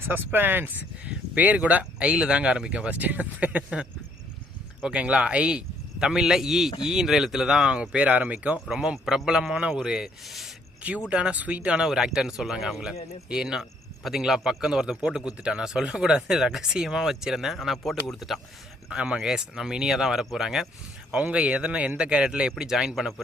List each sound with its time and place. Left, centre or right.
0.0 s speech: right
1.0 s speech: right
2.9 s speech: right
4.8 s a man's voice: right
7.7 s speech: right
8.7 s a man's voice: centre
11.1 s speech: right
11.8 s a man's voice: centre
18.9 s a man's voice: right
21.1 s speech: right
23.0 s speech: centre